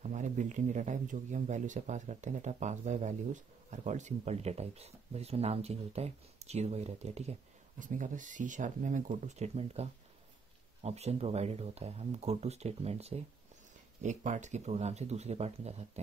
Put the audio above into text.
हमारे built in data type जो कि हम वैल्यू से पास करते हैं, that are pass by values are called simple data types. बस इसमें नाम चेंज होता है, चीज़ वही रहती है, ठीक है। इसमें क्या होता है, C# में हमें go to statement का ऑप्शन प्रोवाइडेड होता है। हम go to statement से एक पार्ट के प्रोग्राम से दूसरे पार्ट में जा सकते हैं।